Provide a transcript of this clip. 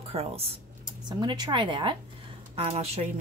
Curls. So I'm going to try that. I'll show you.